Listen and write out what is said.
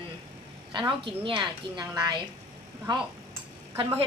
คันเฮากินเนี่ย กินหยังหลาย เฮา คันบ่เฮ็